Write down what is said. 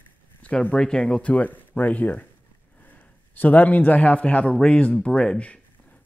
It's got a break angle to it right here. So that means I have to have a raised bridge.